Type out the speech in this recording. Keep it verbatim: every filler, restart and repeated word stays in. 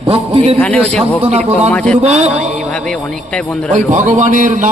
ভক্তি দেবীকে এখানেও যে ভক্তির কম সান্ত্বনা প্রদান পূর্বক আছে তা নয়, এইভাবে অনেকটাই বন্ধুরা ওই লোক আছে। ভগবানের নাম।